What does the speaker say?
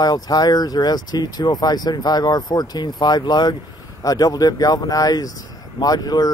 Tires are ST205 75R14 5 lug, double dip galvanized modular.